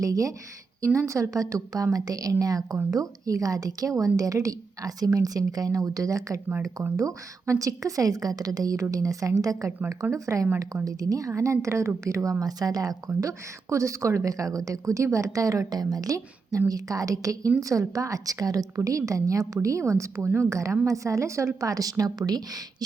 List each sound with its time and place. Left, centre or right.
0.0 s a woman's voice: right
13.1 s a woman's voice: right